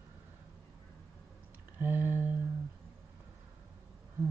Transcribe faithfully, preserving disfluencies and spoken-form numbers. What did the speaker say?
Uh,